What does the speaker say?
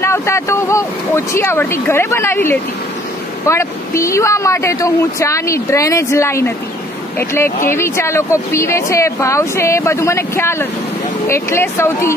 બનાવતા તો બહુ ઓછી આવડતી, ઘરે બનાવી લેતી, પણ પીવા માટે તો હું ચાની ડ્રેનેજ લાઈન હતી. એટલે કેવી ચા લોકો પીવે છે, ભાવશે, એ બધું મને ખ્યાલ હતો. એટલે સૌથી.